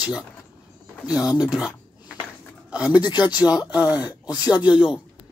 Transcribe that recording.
Kyia mea me bra. Medi ka kyia ɔsi adeɛ yɔ.